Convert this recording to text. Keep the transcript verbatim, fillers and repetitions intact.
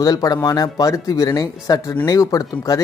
முதல் படமான பருத்தி வீரனை சற்று நினைவுபடுத்தும் கதை.